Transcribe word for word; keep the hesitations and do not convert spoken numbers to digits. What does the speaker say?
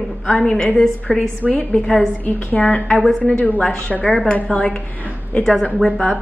I mean, it is pretty sweet because you can't, I was gonna do less sugar, but I feel like it doesn't whip up.